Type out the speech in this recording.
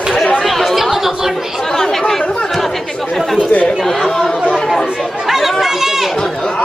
Hostia, cómo corre. Solo hace que coger. ¡Vamos, Ale!